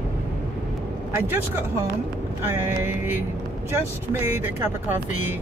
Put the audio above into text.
I just got home. I just made a cup of coffee.